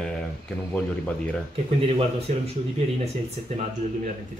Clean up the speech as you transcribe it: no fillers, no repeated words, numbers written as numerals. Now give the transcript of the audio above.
che non voglio ribadire. Che quindi riguardano sia l'omicidio di Pierina sia il 7 maggio del 2023.